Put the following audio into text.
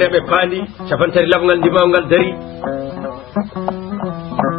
Ɓe paandi 30 laɓngal ndimaagu ngal dari.